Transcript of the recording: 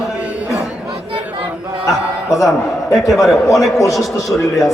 বাজান একেবারে অনেক অসুস্থ শরীরে।